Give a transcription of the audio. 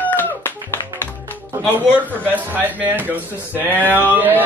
Award for Best Hype Man goes to Sam.